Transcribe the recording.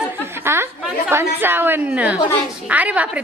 हा, 55. अरे बापरे.